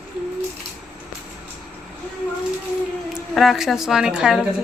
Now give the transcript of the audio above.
राक्षसवाणी खायला.